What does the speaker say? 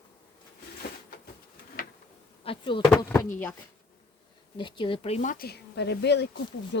А цього отводка ніяк не хотіли приймати, перебили купу бджол.